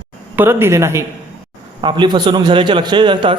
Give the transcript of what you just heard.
परत दिले नाही. आपली फसवणूक झाल्याचे लक्षात येताच.